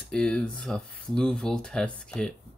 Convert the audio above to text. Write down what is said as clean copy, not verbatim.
Is a Fluval test kit.